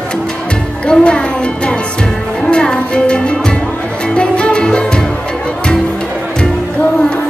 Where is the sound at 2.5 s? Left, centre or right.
Centre.